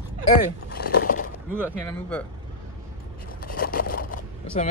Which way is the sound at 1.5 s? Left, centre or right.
Centre.